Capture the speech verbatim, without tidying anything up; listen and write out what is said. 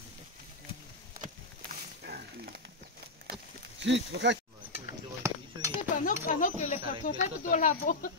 Si, thotlai.